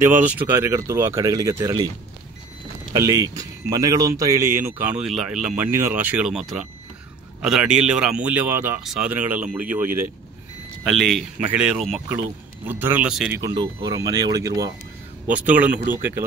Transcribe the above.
ಸಾಧ್ಯವಾದಷ್ಟು ಕಾರ್ಯಕರ್ತರು ಆ ಕಡೆಗಳಿಗೆ ತೆರಳಿ ಅಲ್ಲಿ ಮನೆಗಳು ಅಂತ ಹೇಳಿ ಏನು ಕಾಣುವುದಿಲ್ಲ, ಎಲ್ಲ ಮಣ್ಣಿನ ರಾಶಿಗಳು ಮಾತ್ರ. ಅದರ ಅಡಿಯಲ್ಲಿ ಅವರ ಅಮೂಲ್ಯವಾದ ಸಾಧನಗಳೆಲ್ಲ ಮುಳುಗಿ ಹೋಗಿದೆ. ಅಲ್ಲಿ ಮಹಿಳೆಯರು, ಮಕ್ಕಳು, ವೃದ್ಧರೆಲ್ಲ ಸೇರಿಕೊಂಡು ಅವರ ಮನೆಯ ಒಳಗಿರುವ ವಸ್ತುಗಳನ್ನು ಹುಡುಕಕ್ಕೆ ಕೆಲಸ.